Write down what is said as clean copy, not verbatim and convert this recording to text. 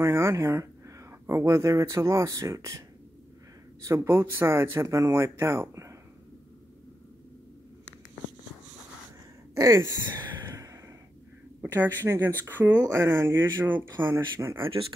Going on here, or whether it's a lawsuit. So both sides have been wiped out. Eighth, protection against cruel and unusual punishment. I just